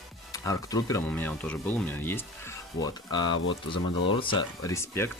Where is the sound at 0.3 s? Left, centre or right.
Centre.